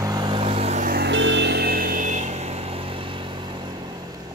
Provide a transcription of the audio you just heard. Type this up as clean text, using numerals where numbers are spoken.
(no speech)